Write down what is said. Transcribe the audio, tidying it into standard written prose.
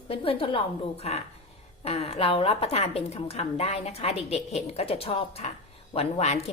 เพื่อนๆทดลองดูค่ะ เรารับประทานเป็นคำๆได้นะคะ เด็กๆเห็นก็จะชอบค่ะ หวานๆ